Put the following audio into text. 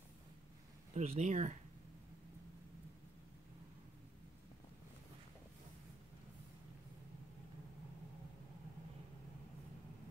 There's an ear.